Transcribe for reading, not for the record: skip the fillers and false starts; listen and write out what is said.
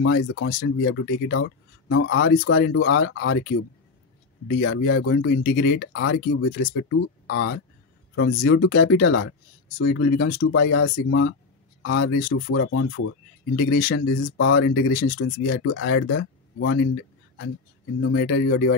Is the constant, we have to take it out. Now r square into r, r cube dr. We are going to integrate r cube with respect to r from 0 to capital R. So it will become 2 pi r sigma r raised to 4 upon 4. Integration, this is power integration, students. We have to add the 1 in, and in numerator you are dividing.